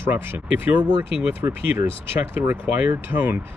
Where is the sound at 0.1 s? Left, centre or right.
Right.